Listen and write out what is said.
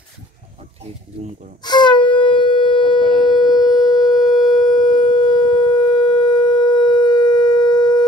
और ठीक जूम करो, अब बड़ा आएगा।